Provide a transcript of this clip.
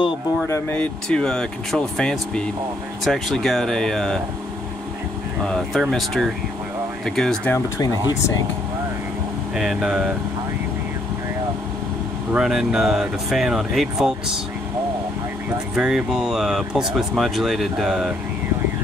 Little board I made to control fan speed. It's actually got a thermistor that goes down between the heatsink and running the fan on 8 volts with variable pulse width modulated.